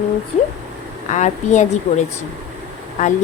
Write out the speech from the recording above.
নিয়েছি আর পেঁয়াজি করেছি। আর।